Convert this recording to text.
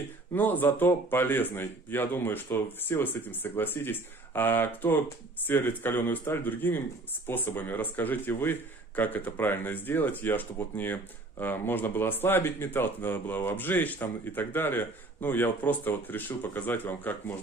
Но зато полезный. Я думаю, что все вы с этим согласитесь. А кто сверлит каленую сталь другими способами, расскажите вы, как это правильно сделать. Я, чтобы вот не можно было ослабить металл, надо было его обжечь там и так далее. Ну, я вот просто вот решил показать вам, как можно.